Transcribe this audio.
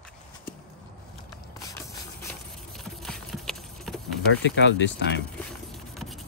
Vertical this time.